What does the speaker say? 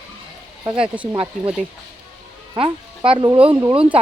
बघा कशी मातीमध्ये, हां, फार लोळून लोळून.